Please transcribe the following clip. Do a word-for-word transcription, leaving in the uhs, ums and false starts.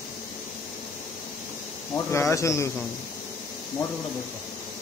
Motor flash ఉంది స్వామి. Motor కూడా పట్టుకో.